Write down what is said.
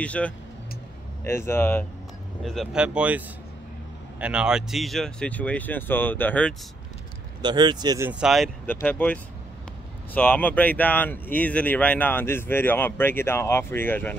Is a Pep Boys and an Artesia situation. So the Hertz is inside the Pep Boys. So I'm gonna break down easily right now in this video. I'm gonna break it down all for you guys right now.